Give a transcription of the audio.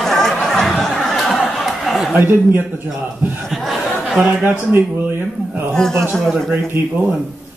I didn't get the job, but I got to meet William, a whole bunch of other great people, and